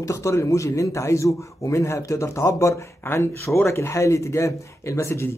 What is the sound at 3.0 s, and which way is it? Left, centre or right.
Speech, left.